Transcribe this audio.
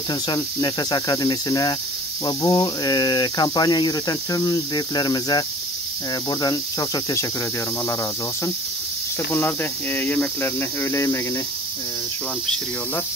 Bütünsel Nefes Akademisi'ne ve bu kampanya yürüten tüm büyüklerimize buradan çok çok teşekkür ediyorum. Allah razı olsun. İşte bunlar da yemeklerini, öğle yemeğini şu an pişiriyorlar.